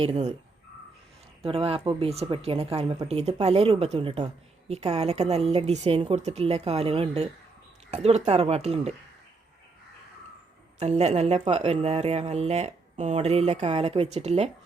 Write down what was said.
ഇരുന്നത്. ഇതോടെ വാപ്പ ഉപയോഗിച്ച പെട്ടിയാണ് കാൽമപ്പെട്ടി. ഇത് പല രൂപത്തിലുണ്ട് കേട്ടോ. ഈ കാലൊക്കെ നല്ല ഡിസൈൻ കൊടുത്തിട്ടുള്ള കാലുകളുണ്ട്. അതിവിടെ തറവാട്ടിലുണ്ട്. നല്ല നല്ല എന്താ പറയുക, നല്ല മോഡലുള്ള കാലൊക്കെ വെച്ചിട്ടുള്ള.